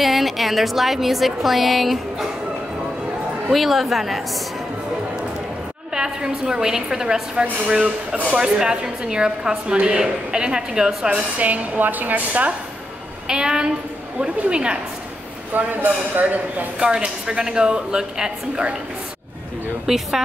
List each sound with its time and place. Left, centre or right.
0.0 s a woman's voice: centre
3.5 s a woman's voice: centre
5.9 s a woman's voice: centre
13.3 s a woman's voice: centre
15.5 s speech: right
16.8 s a woman's voice: centre
19.9 s a woman's voice: centre